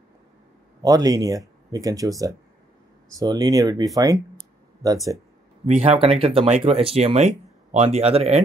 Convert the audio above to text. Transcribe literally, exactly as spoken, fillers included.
Or linear, we can choose that. So linear would be fine. That's it. We have connected the micro H D M I on the other end.